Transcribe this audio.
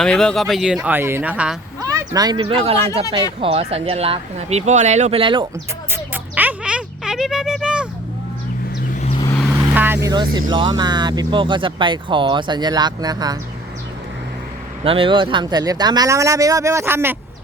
น้องบีเบอร์ก็ไปยืนอ่อยนะคะ น้องบีเบอร์กำลังจะไปขอสัญลักษณ์นะปีโป้อะไรลูกเป็นอะไรลูก เอ๊ะเอ๊ะเอ๊ะปีโป้ปีโป้ ถ้ามีรถ10 ล้อมาปีโป้ก็จะไปขอสัญลักษณ์นะคะ น้องบีเบอร์ทำแต่เรียบตามมาแล้วมาแล้วปีโป้ปีโป้ทำไหม